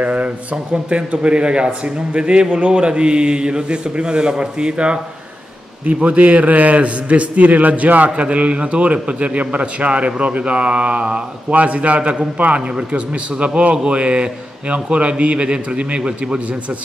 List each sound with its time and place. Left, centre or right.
0.0 s a man's voice: right